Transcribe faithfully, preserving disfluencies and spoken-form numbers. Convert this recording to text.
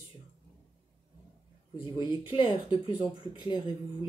Vous y voyez clair, de plus en plus clair, et vous voulez